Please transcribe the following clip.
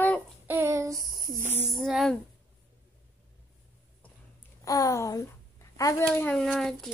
Is I really have no idea.